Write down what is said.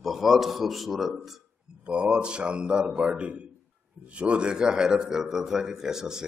बहुत खूबसूरत, बहुत शानदार बॉडी, जो देखा हैरत करता था कि कैसा।